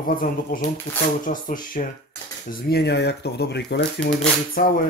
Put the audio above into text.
Wprowadzam do porządku, cały czas coś się zmienia, jak to w dobrej kolekcji. Moi drodzy, całe